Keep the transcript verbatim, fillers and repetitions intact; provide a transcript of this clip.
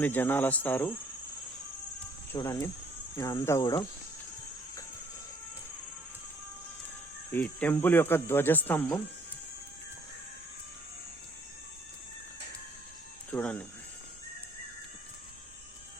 జనాలు వస్తారు. చూడండి, అంతా కూడా ఈ టెంపుల్ యొక్క ధ్వజస్తంభం చూడండి.